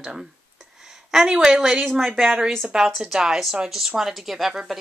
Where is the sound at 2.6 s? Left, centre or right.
Centre.